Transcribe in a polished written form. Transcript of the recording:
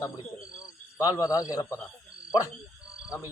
முடிக்கிறது. வாழ்வதா இறப்பதா? போட. நம்ம.